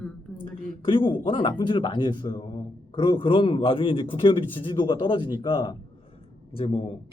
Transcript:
분들이. 그리고 워낙 나쁜 짓을 많이 했어요. 그런 와중에 이제 국회의원들이 지지도가 떨어지니까 이제 뭐.